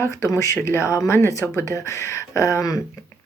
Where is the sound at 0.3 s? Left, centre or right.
Left.